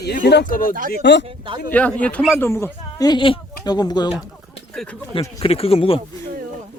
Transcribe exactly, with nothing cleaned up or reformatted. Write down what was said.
이리. 어? 야, 얘 토마토 먹어. 이, 이, 요거 먹어, 요거. 그래, 그래, 그거 먹어.